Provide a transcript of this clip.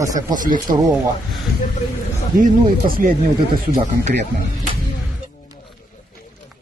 После второго. И, ну и последнее вот это сюда конкретно.